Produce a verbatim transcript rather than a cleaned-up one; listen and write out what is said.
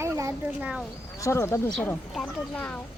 দাদু নাও। সরো দাদু, সরো। দাদু নাও।